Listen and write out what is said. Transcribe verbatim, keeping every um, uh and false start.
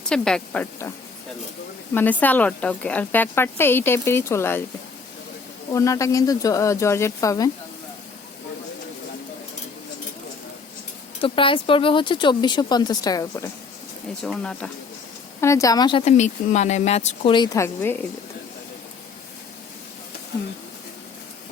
হচ্ছে ব্যাক পার্টটা, মানে সালোয়ারটা, ওকে। আর ব্যাক পার্টটা এই টাইপেরই চলে আসবে। ওড়নাটা কিন্তু জর্জেট পাবেন। তো প্রাইস পড়বে হচ্ছে চব্বিশশো পঞ্চাশ টাকা করে। এই যে ওড়নাটা মানে জামার সাথে মানে ম্যাচ করেই থাকবে। এই যে হুম।